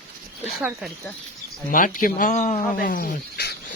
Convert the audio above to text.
সরকারি তা। মাঠ কে মাঠ।